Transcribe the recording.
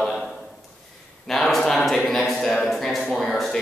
Now it is time to take the next step in transforming our state.